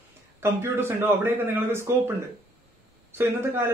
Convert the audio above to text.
Computers ഉണ്ടോ അവിടെയൊക്കെ നിങ്ങൾക്ക് സ്കോപ്പ് ഉണ്ട്. സോ ഇന്നത്തെ കാലത്ത്.